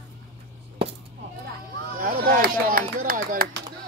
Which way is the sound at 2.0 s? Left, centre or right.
Right.